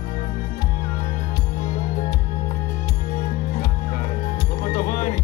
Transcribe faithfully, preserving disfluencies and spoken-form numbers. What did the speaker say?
Obrigado, cara. Alô, Mantovani.